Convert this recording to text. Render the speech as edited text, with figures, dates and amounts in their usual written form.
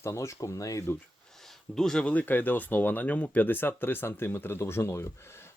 Станочком не йдуть. Дуже велика йде основа на ньому, 53 см довжиною.